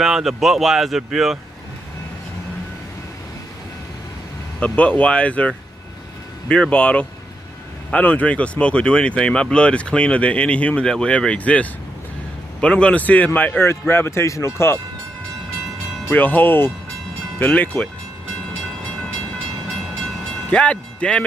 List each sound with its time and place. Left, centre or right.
0.0 s speech: centre
4.6 s speech: centre
6.5 s speech: centre; by 14.8 s left
16.1 s speech: left
20.4 s speech: centre